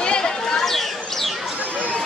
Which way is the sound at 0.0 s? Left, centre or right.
Left.